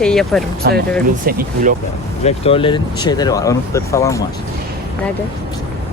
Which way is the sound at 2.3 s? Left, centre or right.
Centre.